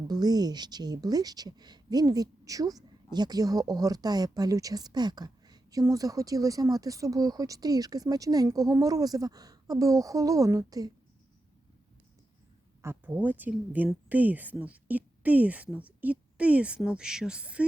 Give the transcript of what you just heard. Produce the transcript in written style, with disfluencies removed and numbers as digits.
Ближче і ближче, він відчув, як його огортає палюча спека. Йому захотілося мати з собою хоч трішки смачненького морозива, аби охолонути. А потім він тиснув і тиснув і тиснув щосили.